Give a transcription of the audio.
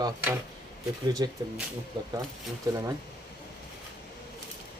Alttan dökülecektir mutlaka, muhtemelen.